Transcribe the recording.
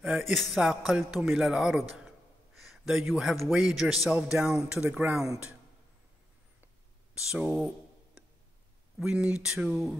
Ithaqaltum ila al-ard, that you have weighed yourself down to the ground. So we need to